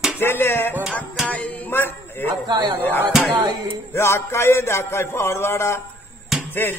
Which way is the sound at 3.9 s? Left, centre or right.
Left.